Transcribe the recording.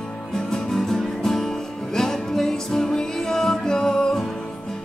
That place where we all go.